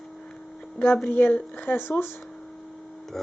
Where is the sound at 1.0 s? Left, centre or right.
Left.